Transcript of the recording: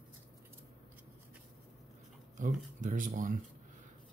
Oh, there's one.